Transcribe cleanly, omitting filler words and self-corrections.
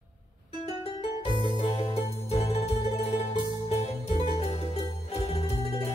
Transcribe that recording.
(no speech)